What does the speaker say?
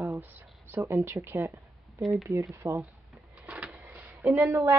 So intricate, very beautiful. And then the